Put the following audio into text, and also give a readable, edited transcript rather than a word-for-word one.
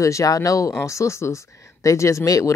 Because y'all know on Sistas, they just met with